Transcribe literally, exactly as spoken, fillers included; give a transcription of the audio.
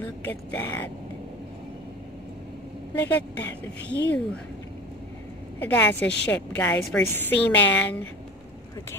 Look at that. Look at that view. That's a ship, guys, for Seaman. Okay.